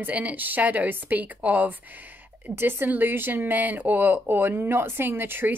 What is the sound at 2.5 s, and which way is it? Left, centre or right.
Speech, right.